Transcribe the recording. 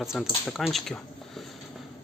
Процентів стаканчиків.